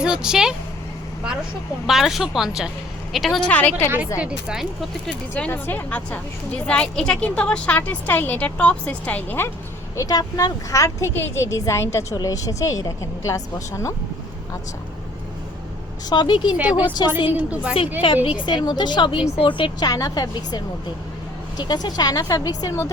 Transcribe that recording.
হচ্ছে 1250। এটা হচ্ছে আরেকটা ডিজাইন। প্রত্যেকটা ডিজাইন আছে। আচ্ছা, ডিজাইন এটা কিন্তু আবার শার্ট স্টাইল, এটা টপস স্টাইলে। হ্যাঁ, এটা আপনার ঘাড় থেকে এই যে ডিজাইনটা চলে এসেছে, এই যে দেখেন গ্লাস বসানো। আচ্ছা, সবই কিন্তু হচ্ছে সিল্ক ফ্যাব্রিক্সের মধ্যে, সব ইম্পোর্টেড চায়না ফ্যাব্রিক্সের মধ্যে, ঠিক আছে? চায়না ফ্যাব্রিক্সের মধ্যে।